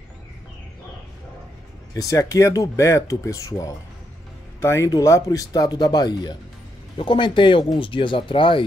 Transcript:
Esse aqui é do Beto, pessoal. Tá indo lá pro estado da Bahia. Eu comentei alguns dias atrás.